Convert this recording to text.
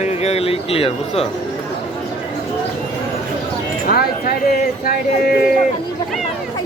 গেলেই ক্লিয়ার, বুঝছো? সাইডে সাইডে।